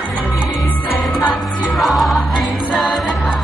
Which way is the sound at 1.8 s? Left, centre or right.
Centre.